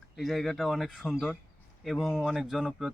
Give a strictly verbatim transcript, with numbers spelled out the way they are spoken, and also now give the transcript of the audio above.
এই জায়গাটা অনেক সুন্দর এবং অনেক জনপ্রিয়।